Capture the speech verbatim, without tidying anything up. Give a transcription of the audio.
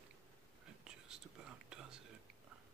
That just about does it.